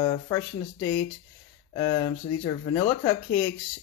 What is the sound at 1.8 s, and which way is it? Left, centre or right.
Speech, centre.